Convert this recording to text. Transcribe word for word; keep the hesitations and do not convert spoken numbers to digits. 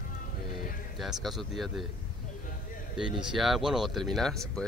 Eh, ya escasos días de, de iniciar, bueno, terminar, se puede.